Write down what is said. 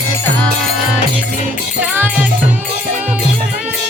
Tarini Jaya Shri.